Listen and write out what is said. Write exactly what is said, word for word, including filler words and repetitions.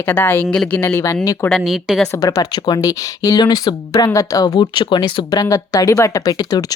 కదా, ఆ ఎంగిలి గిన్నెలు ఇవన్నీ కూడా నీట్గా శుభ్రపరచుకోండి. ఇల్లును శుభ్రంగా ఊడ్చుకొని శుభ్రంగా తడి బట్ట పెట్టి తుడుచు.